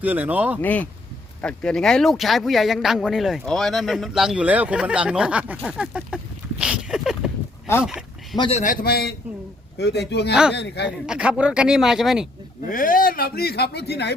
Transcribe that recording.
เตือนเลยเนาะ นี่ตักเตือนยังไง ลูกชายผู้ใหญ่ยังดังกว่านี้เลย อ๋อไอ้นั่นมันดังอยู่แล้วคนมันดังเนาะ เอ้ามาจากไหนทำไมคือแต่งตัวงานแค่นี่ใครนี่ ขับรถคันนี้มาใช่ไหมนี่ เฮ้ยหลับนี่ขับรถที่ไหน